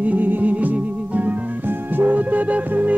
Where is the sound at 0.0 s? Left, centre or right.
Right.